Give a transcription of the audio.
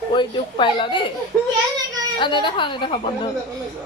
ঐ দুখ পাই ল দেই। নেদেখাও, নেদেখাও, বন্ধ।